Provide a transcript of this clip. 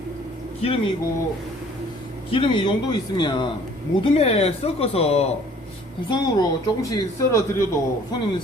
기름이고 기름이 이 정도 있으면 모둠에 섞어서 구성으로 조금씩 썰어 드려도 손님.